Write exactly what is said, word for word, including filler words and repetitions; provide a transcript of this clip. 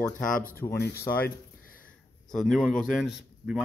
Four tabs, two on each side. So the new one goes in, just be mindful.